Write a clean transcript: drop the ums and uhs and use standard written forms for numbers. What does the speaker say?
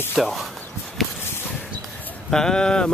Então. Ah,